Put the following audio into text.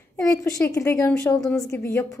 Evet, bu şekilde görmüş olduğunuz gibi yapıldı.